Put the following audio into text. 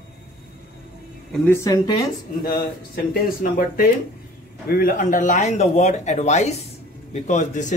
In this sentence, in the sentence number 10, we will underline the word advice because this